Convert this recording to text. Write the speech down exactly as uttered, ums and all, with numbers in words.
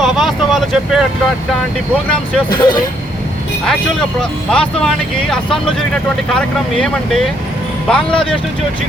అవాస్తవాలు చెప్పేటువంటి ప్రోగ్రామ్స్ చేస్తున్నారు. యాక్చువల్గా ప్ర- వాస్తవానికి అస్సాంలో జరిగినటువంటి కార్యక్రమం ఏమంటే, బంగ్లాదేశ్ నుంచి వచ్చి.